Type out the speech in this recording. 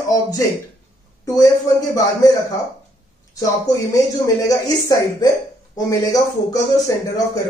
Object 2F1 के बाद में रखा, सो आपको इमेज जो मिलेगा इस साइड पे वो मिलेगा फोकस और सेंटर ऑफ।